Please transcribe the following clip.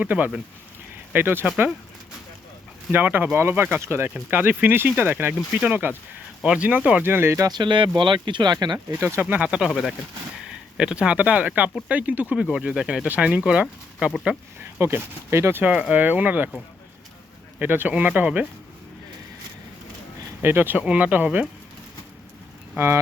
করতে পারবেন। এটা হচ্ছে আপনার জামাটা হবে অল ওভার কাজ করে দেখেন, কাজের ফিনিশিংটা দেখেন, একদম পিটানো কাজ, অরিজিনাল তো অরিজিনাল, এটা আসলে বলার কিছু রাখে না। এটা হচ্ছে আপনার হাতাটা হবে দেখেন, এটা হচ্ছে হাতাটা, কাপড়টাই কিন্তু খুবই গর্জিয়াস দেখেন, এটা শাইনিং করা কাপড়টা। ওকে, এটা হচ্ছে ওনাটা দেখো, এটা হচ্ছে ওনাটা হবে, এটা হচ্ছে ওনাটা হবে। আর।